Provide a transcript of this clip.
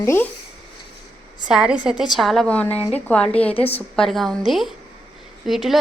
శారీస్ అయితే చాలా బాగున్నాయండి. క్వాలిటీ అయితే సూపర్గా ఉంది. వీటిలో.